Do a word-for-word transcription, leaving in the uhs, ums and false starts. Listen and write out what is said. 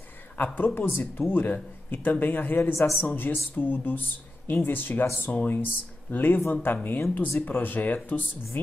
A propositura e também a realização de estudos, investigações, levantamentos e projetos.